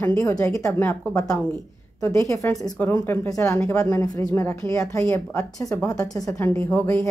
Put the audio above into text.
ठंडी हो जाएगी तब मैं आपको बताऊंगी। तो देखिए फ्रेंड्स, इसको रूम टेम्परेचर आने के बाद मैंने फ्रिज में रख लिया था। ये अच्छे से, बहुत अच्छे से ठंडी हो गई है।